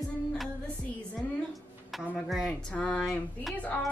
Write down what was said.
Of the season. Pomegranate time. These are